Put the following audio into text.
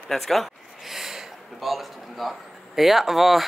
Let's go. De bal ligt op een dak. Ja, want